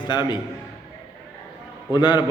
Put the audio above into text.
ইসলামী। ওনার।